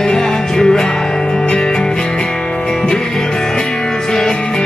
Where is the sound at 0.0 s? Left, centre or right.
Centre.